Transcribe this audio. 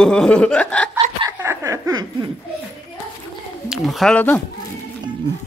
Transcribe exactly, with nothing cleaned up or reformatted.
खा ल त।